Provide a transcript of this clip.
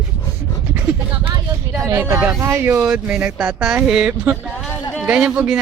May taga-kayod, may nagtatahip. Ganyan po.